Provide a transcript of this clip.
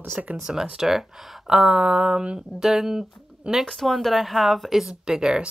The second semester. The next one that I have is bigger.